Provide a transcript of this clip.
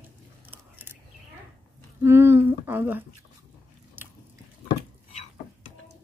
อร่อย